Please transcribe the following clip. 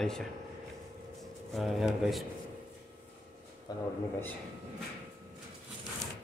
Siya. Ayan guys. Panood niyo guys.